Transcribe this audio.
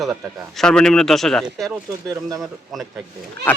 হাজার টাকা। সর্বনিম্ন 10,000। 13, 14 এরকম দামের অনেক থাকবে।